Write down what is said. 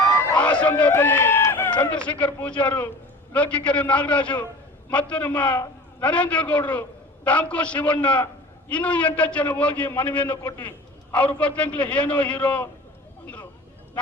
ಆ ಸಂದರ್ಭದಲ್ಲಿ ಚಂದ್ರಶೇಖರ್ ಪೂಜಾರು, ಲೋಕಿಕೆರೆ ನಾಗರಾಜು ಮತ್ತು ನಮ್ಮ ನರೇಂದ್ರ ಗೌಡರು, ದಾಮ್ಕೋ ಶಿವಣ್ಣ, ಇನ್ನೂ 8 ಜನ ಹೋಗಿ ಮನವಿಯನ್ನು ಕೊಟ್ವಿ. ಅವ್ರು ಬರ್ತಂಕ್ಲೆ ಏನೋ ಹೀರೋ ಅಂದ್ರು.